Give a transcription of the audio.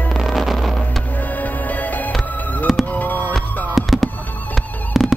おー、来た。